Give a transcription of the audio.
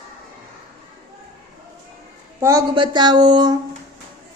પગ બતાવો.